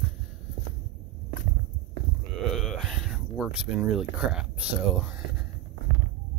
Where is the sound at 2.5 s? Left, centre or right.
Centre.